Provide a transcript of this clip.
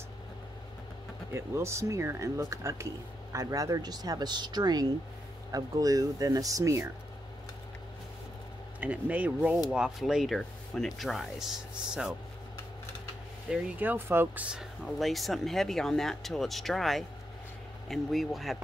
It will smear and look ucky. I'd rather just have a string of glue than a smear. And it may roll off later when it dries. So there you go, folks. I'll lay something heavy on that till it's dry, and we will have